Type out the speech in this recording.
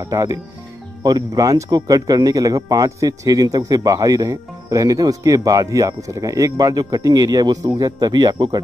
हटा दें और ब्रांच को कट करने के लगभग 5 से 6 दिन तक उसे बाहर ही रहने दें, उसके बाद ही आप उसे लगाएं। एक बार जो कटिंग एरिया है वो सूख जाए तभी आपको कट।